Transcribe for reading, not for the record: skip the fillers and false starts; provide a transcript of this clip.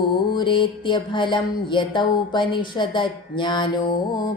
പൂരേത്യഫലം യതൗപനിഷദജ്ഞാനോ.